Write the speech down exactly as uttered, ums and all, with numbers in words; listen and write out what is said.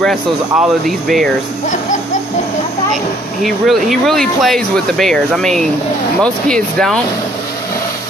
Wrestles all of these bears. He really, he really plays with the bears. I mean, most kids don't.